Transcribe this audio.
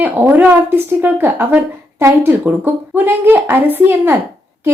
ഓരോ ആർട്ടിസ്റ്റുകൾക്ക് അവർ ടൈറ്റിൽ കൊടുക്കും. പുനങ്കെ അരസി എന്നാൽ.